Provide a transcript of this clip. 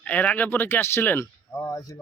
এর আগে পরে কি আসছিলেন? হ্যাঁ।